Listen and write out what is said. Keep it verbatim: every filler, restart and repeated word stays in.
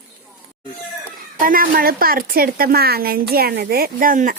അപ്പൊ നമ്മൾ പറിച്ചെടുത്ത മാങ്ങഞ്ചിയാണിത്. ഇതൊന്ന്.